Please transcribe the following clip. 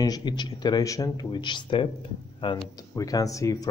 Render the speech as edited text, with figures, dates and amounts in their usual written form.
Change each iteration to each step, and we can see.